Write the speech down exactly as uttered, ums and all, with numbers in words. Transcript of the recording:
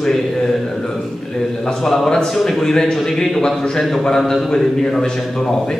Eh, la sua lavorazione con il Regio Decreto quattrocentoquarantadue del millenovecentonove.